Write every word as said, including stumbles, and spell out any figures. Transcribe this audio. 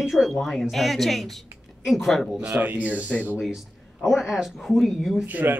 Detroit Lions have been And change. Incredible to start the year, to say the least. I want to ask, who do you think Trent.